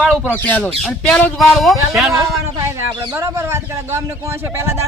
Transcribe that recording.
વાળો ઉપર પેલો જ. અને પેલો જ વાળવો. પેલો વાળવાનો થાય છે આપણે, બરોબર વાત કરે ગામને કોણ છે પેલા.